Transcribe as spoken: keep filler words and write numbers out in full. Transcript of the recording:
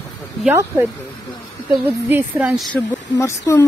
Якорь. Это вот здесь раньше был морской.